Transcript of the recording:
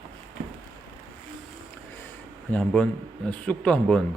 그냥 한번 쑥도 한번.